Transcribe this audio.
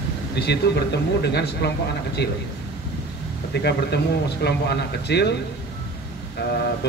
Di situ bertemu dengan sekelompok anak kecil. Ketika bertemu sekelompok anak kecil,